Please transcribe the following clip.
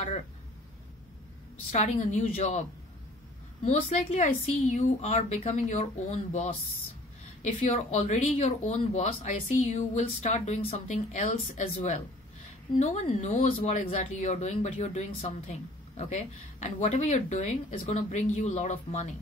Starting a new job. Most likely, I see you are becoming your own boss. If you're already your own boss, I see you will start doing something else as well. No one knows what exactly you're doing, but you're doing something, okay? And whatever you're doing is going to bring you a lot of money.